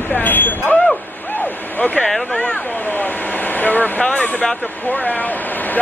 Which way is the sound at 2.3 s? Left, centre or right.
Left.